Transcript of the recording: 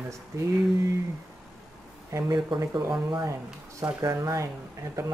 Dynasty, Emil Chronicle Online, Saga 9, Eternal.